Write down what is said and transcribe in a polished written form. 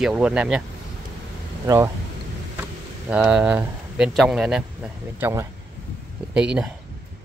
Triệu luôn anh em nhé. Rồi bên trong này anh em này, bên trong này nị này.